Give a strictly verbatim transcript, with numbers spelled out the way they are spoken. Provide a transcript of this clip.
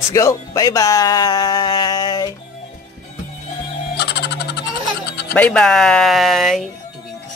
Let's go. Bye-bye. Bye-bye.